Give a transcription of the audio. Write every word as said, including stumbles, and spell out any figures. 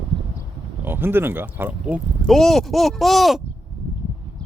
어, 흔드는 거야? 바로. 오, 오, 오, 오!